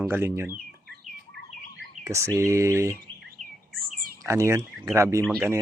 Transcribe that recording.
Tanggalin yun. Kasi ano yun, grabe mag ano.